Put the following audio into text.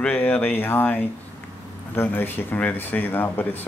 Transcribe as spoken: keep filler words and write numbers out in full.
Really high. I don't know if you can really see that, but it's